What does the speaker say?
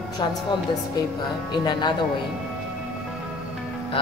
Transform this paper in another way.